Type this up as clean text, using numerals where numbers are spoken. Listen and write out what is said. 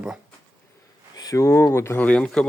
Все, от глинка.